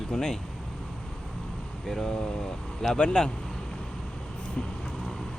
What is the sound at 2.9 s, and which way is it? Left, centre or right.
Speech, centre.